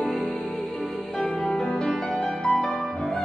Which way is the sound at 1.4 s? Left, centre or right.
Centre.